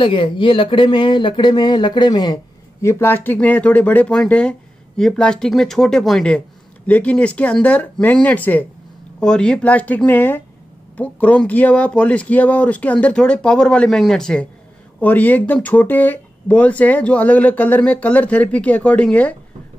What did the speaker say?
अलग है। ये लकड़े में है, लकड़े में है, लकड़े में है, ये प्लास्टिक में है, थोड़े बड़े पॉइंट है, ये प्लास्टिक में छोटे पॉइंट है, लेकिन इसके अंदर मैग्नेट्स है। और ये प्लास्टिक में है, क्रोम किया हुआ, पॉलिश किया हुआ, और उसके अंदर थोड़े पावर वाले मैग्नेट्स है। और ये एकदम छोटे बॉल्स है जो अलग अलग कलर में, कलर थेरेपी के अकॉर्डिंग है।